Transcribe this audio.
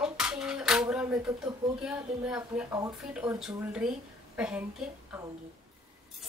Okay, overall makeup तो हो गया। अभी मैं अपने आउटफिट और ज्वेलरी पहन के आऊँगी।